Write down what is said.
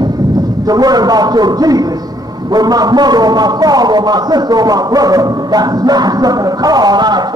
To worry about your Jesus when my mother or my father or my sister or my brother got smashed up in a car on I.